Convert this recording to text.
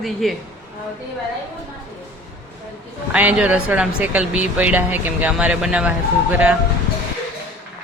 છે. અહીંયા જો રસોડામાં સેકલ બી પડ્યા છે, કેમ કે અમારે બનાવવા છે ઘૂઘરા.